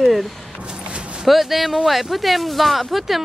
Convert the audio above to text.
Put them away. Put them.